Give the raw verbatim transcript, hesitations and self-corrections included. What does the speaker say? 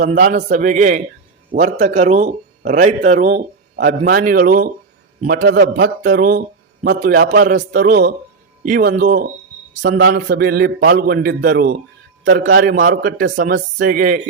ಸಂಧಾನ ಸಭೆಗೆ ವರ್ತಕರು, ರೈತರು, ಅಭಿಮಾನಿಗಳು, ಮಠದ ಭಕ್ತರು ಮತ್ತು ವ್ಯಾಪಾರಸ್ಥರು ಈ ಒಂದು ಸಂಧಾನ ಸಭೆಯಲ್ಲಿ ಪಾಲ್ಗೊಂಡಿದ್ದರು. ತರಕಾರಿ ಮಾರುಕಟ್ಟೆ ಸಮಸ್ಯೆಗೆ.